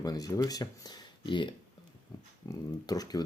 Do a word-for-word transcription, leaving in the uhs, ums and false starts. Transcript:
У мене з'явився. І трошки.